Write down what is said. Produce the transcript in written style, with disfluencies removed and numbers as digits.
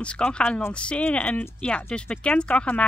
Kan gaan lanceren en ja, dus bekend kan gaan maken.